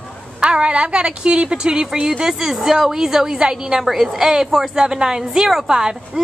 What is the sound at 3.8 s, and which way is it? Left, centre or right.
Speech, centre.